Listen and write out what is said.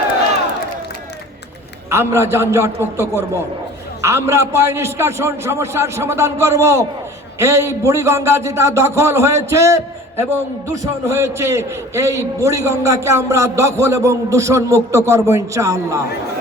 আমরা যানজট মুক্ত করব, আমরা পয় নিষ্কাশন সমস্যার সমাধান করব। এই বুড়িগঙ্গা যেটা দখল হয়েছে এবং দূষণ হয়েছে, এই বুড়িগঙ্গাকে আমরা দখল এবং দূষণ মুক্ত করব ইনশাআল্লাহ।